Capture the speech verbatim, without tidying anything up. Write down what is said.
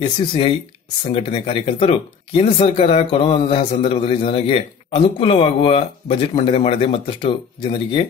SUCI ಸಂಘಟನೆ ಕಾರ್ಯಕರ್ತರು ಕೇಂದ್ರ ಸರ್ಕಾರ ಕೊರೋನಾದಂತಹ ಸಂದರ್ಭದಲ್ಲಿ ಜನರಿಗೆ ಅನುಕೂಲವಾಗುವ ಬಜೆಟ್ ಮಂಡನೆ ಮಾಡದೆ ಮತ್ತಷ್ಟು ಜನರಿಗೆ.